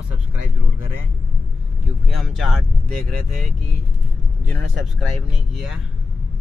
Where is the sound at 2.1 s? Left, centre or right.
Centre.